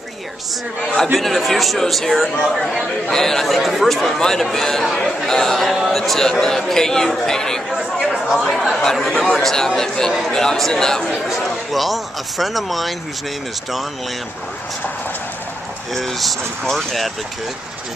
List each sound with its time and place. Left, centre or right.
1.1 s a man's voice: centre
7.7 s speech: centre
8.4 s a man's voice: centre
11.2 s speech: centre
15.9 s speech: centre